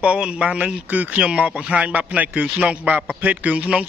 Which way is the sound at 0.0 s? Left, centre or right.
Right.